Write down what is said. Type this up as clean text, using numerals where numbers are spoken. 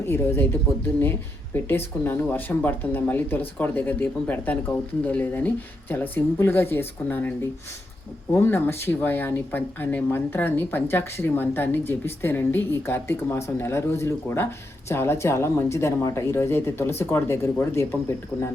ఈరోజు అయితే పొద్దున్నే పెట్టేసుకున్నాను. వర్షం పడుతుంది, మళ్ళీ తులసికోట దగ్గర దీపం పెడతానికి అవుతుందో లేదని చాలా సింపుల్గా చేసుకున్నానండి. ఓం నమ శివాయ అనే మంత్రాన్ని, పంచాక్షరి మంత్రాన్ని జపిస్తేనండి ఈ కార్తీక మాసం నెల రోజులు కూడా చాలా చాలా మంచిదనమాట. ఈరోజైతే తులసి కోట దగ్గర కూడా దీపం పెట్టుకున్నాను.